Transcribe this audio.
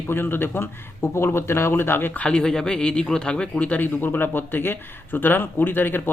পর্যন্ত দেখুন উপকূলবর্তী এলাকাগুলিতে আগে খালি হয়ে যাবে, এই দিকগুলো থাকবে 20 তারিখ দুপুরবেলার পর থেকে। সুতরাং 20 তারিখের পর।